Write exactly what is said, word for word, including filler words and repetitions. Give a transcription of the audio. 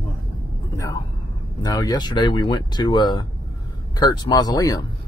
No. No, yesterday we went to uh, Kurt's Mausoleum.